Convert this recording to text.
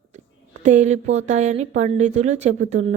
తేలిపోతాయని పండితులు చెబుతున్నారు.